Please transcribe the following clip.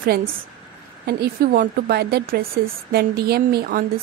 Friends. And if you want to buy the dresses, then DM me on this.